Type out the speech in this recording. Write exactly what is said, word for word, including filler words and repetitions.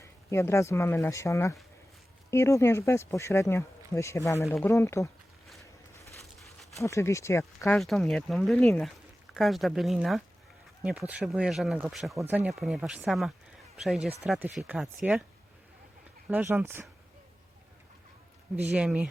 I od razu mamy nasiona i również bezpośrednio wysiewamy do gruntu. Oczywiście jak każdą jedną bylinę. Każda bylina nie potrzebuje żadnego przechłodzenia, ponieważ sama przejdzie stratyfikację, leżąc w ziemi.